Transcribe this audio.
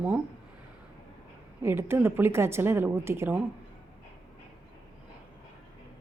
எடுத்து இந்த புளிக்காய்ச்சலை இதில் ஊற்றிக்கிறோம்.